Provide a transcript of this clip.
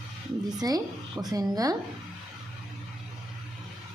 திசை கொசைன்கள்.